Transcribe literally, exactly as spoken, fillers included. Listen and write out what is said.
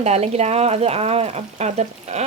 അല്ലെങ്കിൽ ആ അത് ആ അത്.